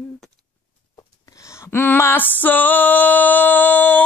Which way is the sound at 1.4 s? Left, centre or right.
Left.